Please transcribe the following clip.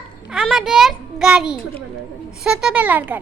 আমাদের গাড়ি, ছোটবেলার গাড়ি।